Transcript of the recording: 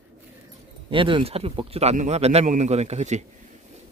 얘들은 사료 먹지도 않는구나. 맨날 먹는 거니까, 그치?